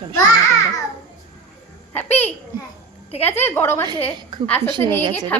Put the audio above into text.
Happy? ঠিক আছে, গরম আছে, আস্তে আস্তে নিয়ে গিয়ে।